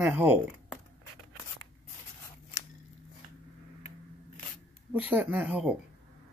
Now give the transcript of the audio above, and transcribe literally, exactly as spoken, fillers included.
That hole? What's that in that hole?